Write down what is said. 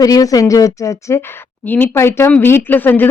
செஞ்சு வச்சாச்சு. இனிப்பு ஐட்டம் வீட்டில் செஞ்சது.